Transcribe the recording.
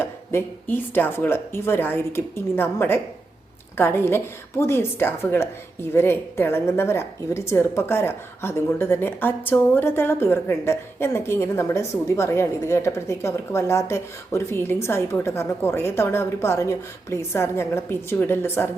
ദേ ഈ സ്റ്റാഫുകൾ ഇവരായിരിക്കും ഇനി നമ്മുടെ കടയിലെ പുതിയ സ്റ്റാഫുകൾ. ഇവരെ തിളങ്ങുന്നവരാ, ഇവർ ചെറുപ്പക്കാരാ, അതുകൊണ്ട് തന്നെ ആ ചോര തിളപ്പ് ഇവർക്കുണ്ട് എന്നൊക്കെ ഇങ്ങനെ നമ്മുടെ ശ്രുതി പറയാണ്. ഇത് കേട്ടപ്പോഴത്തേക്കും അവർക്ക് വല്ലാത്ത ഒരു ഫീലിങ്സ് ആയിപ്പോയിട്ട്. കാരണം കുറേ തവണ അവർ പറഞ്ഞു, പ്ലീസ് സാർ ഞങ്ങളെ പിരിച്ചു വിടല്ലേ സാർ,